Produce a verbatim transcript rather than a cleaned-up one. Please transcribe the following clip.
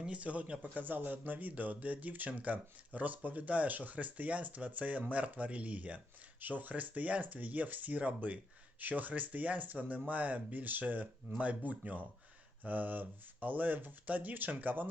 Мені сьогодні показали одне відео, де дівчинка розповідає, що християнство — це є мертва релігія, що в християнстві є всі раби, що християнство не має більше майбутнього. Е, Але та дівчинка, вона